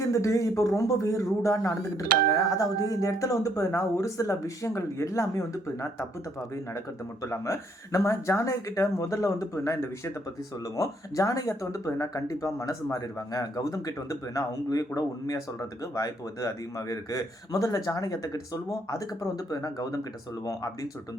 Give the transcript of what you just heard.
இருந்துட்டு இப்போ ரொம்பவே ரூடா நடந்துகிட்டு இருக்காங்க. அதாவது இந்த இடத்துல வந்து பார்த்தீங்கன்னா, ஒரு சில விஷயங்கள் எல்லாமே வந்து பார்த்தீங்கன்னா, தப்பு தப்பாவே நடக்கிறது மட்டும் இல்லாம, நம்ம ஜானகி கிட்ட முதல்ல வந்து பார்த்தீங்கன்னா, இந்த விஷயத்த பத்தி சொல்லுவோம். ஜானகி அத்தை வந்து பார்த்தீங்கன்னா, கண்டிப்பா மனசு மாறிடுவாங்க. கௌதம் கிட்ட வந்து பார்த்தீங்கன்னா, அவங்களே கூட உண்மையா சொல்றதுக்கு வாய்ப்பு வந்து அதிகமாவே இருக்கு. முதல்ல ஜானகி அத்தை கிட்ட சொல்லுவோம். அதுக்கப்புறம் வந்து பார்த்தீங்கன்னா, கௌதம் கிட்ட சொல்லுவோம் அப்படின்னு சொல்லிட்டு.